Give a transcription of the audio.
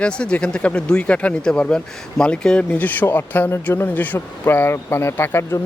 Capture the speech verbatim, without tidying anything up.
আছে যেখান থেকে আপনি দুই কাঠা নিতে পারবেন মালিকের নিজস্ব অর্থায়নের জন্য, নিজস্ব মানে টাকার জন্য।